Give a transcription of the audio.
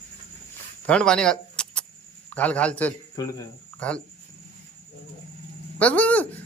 थंड पाणी घाल घाल घाल, चल. थंड काय? घाल, बस बस बस.